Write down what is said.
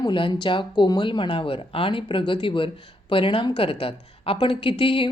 मुलांच्या कोमल मनावर आणि प्रगतीवर परिणाम करतात. आपण कितीही.